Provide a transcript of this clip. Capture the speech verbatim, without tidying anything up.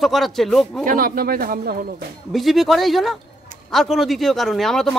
করাচ্ছে লোক। কেন আপনার বাড়িতে হামলা হলো কেন? বিজেপি করে এই জন্য, আর কোনো দ্বিতীয় কারণ নেই। আমরা তো।